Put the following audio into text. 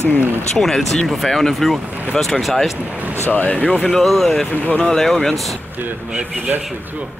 Sådan 2,5 time på færgen, den flyver. Det er først kl. 16, så vi må finde på noget at lave imens. Det er sådan en rigtig lasset tur.